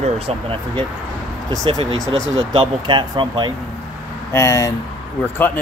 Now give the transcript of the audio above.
Or something, I forget specifically. So this is a double cat front pipe, and we're cutting it.